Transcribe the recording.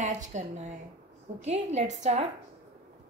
Match करना है। Okay, let's start.